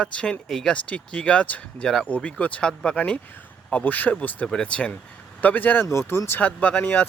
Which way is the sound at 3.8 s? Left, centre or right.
Left.